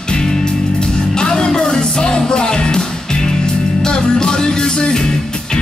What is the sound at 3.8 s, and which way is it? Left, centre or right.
Music, left.